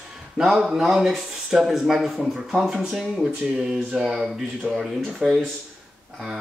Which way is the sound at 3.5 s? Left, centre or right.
Right.